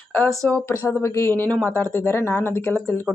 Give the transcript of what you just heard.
So ಪ್ರಸಾದ ಬಗ್ಗೆ ಏನೇನೋ ಮಾತಾಡ್ತಿದ್ದಾರೆ, ನಾನು ಅದಕ್ಕೆಲ್ಲ.